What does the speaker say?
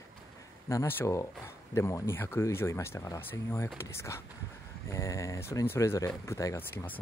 7章でも200以上いましたから、1400機ですか。それにそれぞれ部隊がつきます。